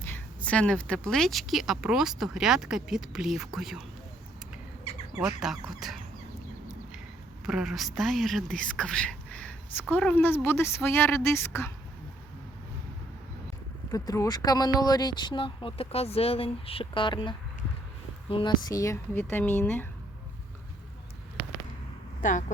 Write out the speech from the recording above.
Це не в тепличці, а просто грядка під плівкою. Отак от. Проростає редиска вже. Скоро в нас буде своя редиска. Петрушка минулорічна, отака зелень шикарна. У нас є вітаміни. Так.